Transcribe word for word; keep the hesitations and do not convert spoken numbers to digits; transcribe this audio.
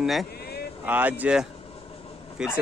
ने आज फिर से।